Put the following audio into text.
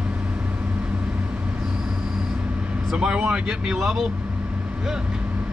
Somebody want to get me level? Yeah.